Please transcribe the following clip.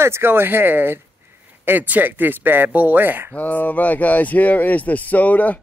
Let's go ahead and check this bad boy out. All right, guys, here is the soda.